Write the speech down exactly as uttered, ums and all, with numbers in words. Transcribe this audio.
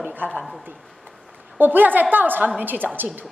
离开凡夫地，我不要在道场里面去找净土。